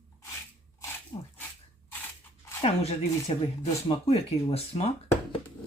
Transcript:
Ось так. Там уже дивіться ви до смаку, який у вас смак.